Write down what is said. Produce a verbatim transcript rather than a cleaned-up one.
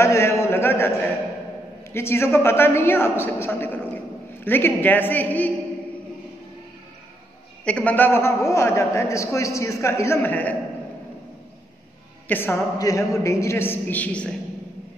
जो है वो लगा जाता है, ये चीज़ों का पता नहीं है, आप उसे पसंद करोगे। लेकिन जैसे ही एक बंदा वहाँ वो आ जाता है जिसको इस चीज़ का इल्म है कि सांप जो है वो डेंजरस स्पीशीज़ है।